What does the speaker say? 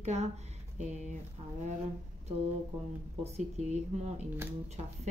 A ver, todo con positivismo y mucha fe.